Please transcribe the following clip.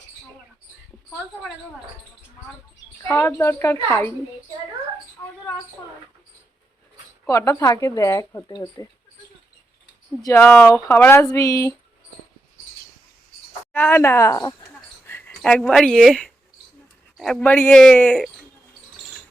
খাওয়ার দরকার, খাই। কটা থাকে দেখ হতে হতে। যাও, আবার আসবি। না না, একবার ইয়ে, একবার ইয়ে।